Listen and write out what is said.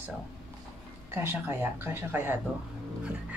So, kasya kaya? Kasya kaya to?